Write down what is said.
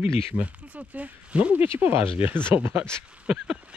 Zgubiliśmy. No co ty? No mówię ci poważnie, zobacz.